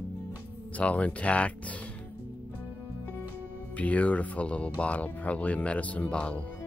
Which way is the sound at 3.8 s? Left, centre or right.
Left.